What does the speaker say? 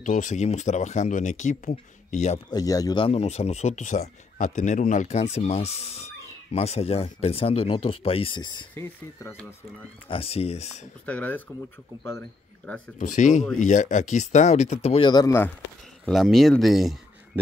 Todos seguimos trabajando en equipo y ayudándonos a nosotros a tener un alcance más allá, pensando en otros países. Sí, sí, transnacionales. Así es. Pues te agradezco mucho, compadre. Gracias por Pues sí, todo. Y aquí está. Ahorita te voy a dar la miel de